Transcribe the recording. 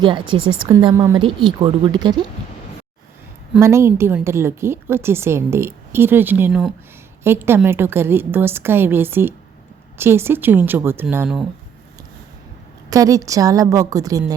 చేసేసుకుందామా మరి ఈ కోడిగుడ్డు కర్రీ? మన ఇంటి వంటల్లోకి వచ్చేసేయండి. ఈరోజు నేను egg tomato curry దోసకాయ వేసి చేసి చూపించబోతున్నాను. కర్రీ చాలా బాగా కుదిరిందండి.